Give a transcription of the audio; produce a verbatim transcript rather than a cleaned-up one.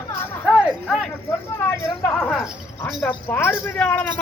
சொல்வதாக இருந்தா அந்த பார்வதியால.